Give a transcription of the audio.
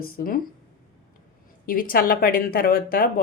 ఇవి చల్లపడిన తర్వాత.